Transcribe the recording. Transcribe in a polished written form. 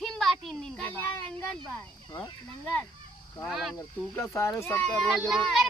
बा 3 दिन के बाद। लंगर बा। हाँ? लंगर। का लंगर? तू का सारे सबका रोज रोज।